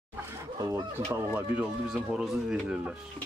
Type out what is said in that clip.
Oo, bütün tavuklar bir oldu, bizim horozu didiklerler.